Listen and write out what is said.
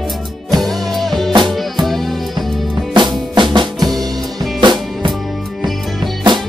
(no speech)